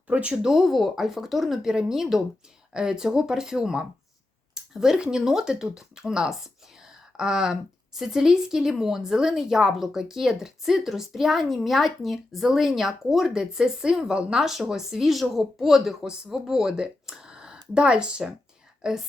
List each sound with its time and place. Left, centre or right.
0.1 s speech: centre
0.4 s speech: centre
4.5 s a sound: centre
5.1 s speech: centre